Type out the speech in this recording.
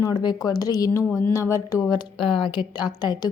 ನೋಡಬೇಕು ಅಂದರೆ ಇನ್ನೂ 1 ಅವರ್ 2 ಅವರ್ ಆಗ್ತಾಯಿತ್ತು.